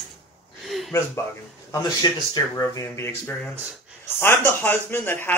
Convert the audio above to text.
I'm just bugging. I'm the shit disturber of the MB experience. I'm the husband that has.